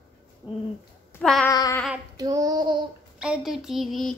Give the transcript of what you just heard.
Back to TV.